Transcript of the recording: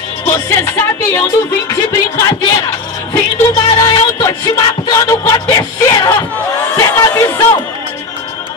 Você sabe, eu não vim de brincadeira. Vim do Maranhão, tô te matando com a peixeira. Pega a visão.